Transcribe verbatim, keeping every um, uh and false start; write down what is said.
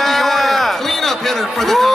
Cleanup hitter for the